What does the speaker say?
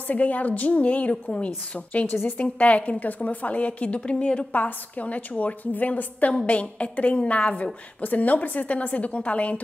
Ganhar dinheiro com isso. Gente, existem técnicas, como eu falei aqui, do primeiro passo, que é o networking. Vendas também é treinável. Você não precisa ter nascido com talento.